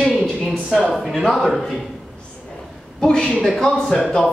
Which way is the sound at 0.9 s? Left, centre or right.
Centre.